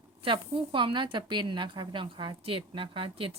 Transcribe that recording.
จับคู่ความน่าจะเป็นนะคะพี่น้องคะ7นะคะ7